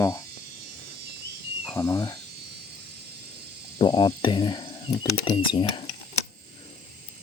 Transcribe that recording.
Qhov no tua ob teg, tua ib teg ntxiv na.